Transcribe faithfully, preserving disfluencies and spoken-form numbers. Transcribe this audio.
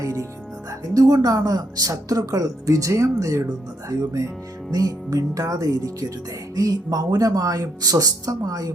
ഇരിക്കുന്നത്? എന്തുകൊണ്ടാണ് ശത്രുക്കൾ വിജയം നേടുന്നത്? ദൈവമേ, നീ മിണ്ടാതെ ഇരിക്കരുതേ. നീ മൗനമായും സ്വസ്ഥമായും.